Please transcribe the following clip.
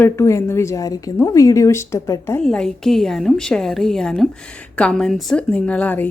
എന്ന് വിചാരിക്കുന്നു. വീഡിയോ ഇഷ്ടപ്പെട്ടാൽ ലൈക്ക് ചെയ്യാനും ഷെയർ ചെയ്യാനും കമൻസ് നിങ്ങൾ അറിയിക്കാനും.